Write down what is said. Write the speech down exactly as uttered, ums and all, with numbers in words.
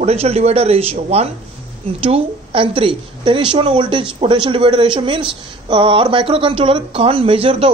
Potential divider ratio one, two and three. ten is to one voltage potential divider ratio means uh, our microcontroller can't measure the